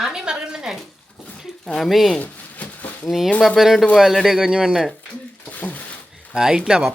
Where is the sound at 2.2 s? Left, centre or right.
Left.